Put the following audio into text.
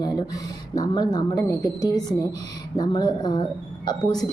നമ്മൾ നമ്മുടെ നെഗറ്റീവ്സിനെ നമ്മൾ പോസിറ്റീവ്.